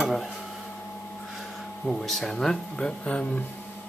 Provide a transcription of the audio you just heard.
I'm always saying that, but.